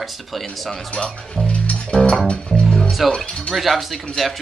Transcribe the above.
To play in the song as well. So the bridge obviously comes after.